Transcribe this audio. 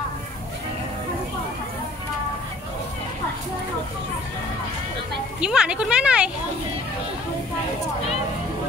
ยิ้มหวานให้คุณแม่หน่อย